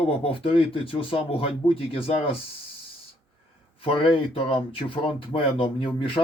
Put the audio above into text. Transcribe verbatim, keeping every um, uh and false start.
Повторити цю саму ганьбу, тільки зараз форейтором чи фронтменом не вмішати.